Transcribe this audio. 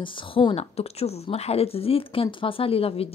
سخونة. دوك تشوفوا في مرحلة الزيت كانت فاصلي la vidéo.